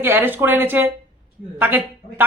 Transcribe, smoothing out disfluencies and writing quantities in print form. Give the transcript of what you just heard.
Arrest করে এনেছে, তাকে।